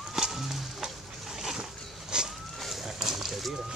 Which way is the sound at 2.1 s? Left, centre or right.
Right.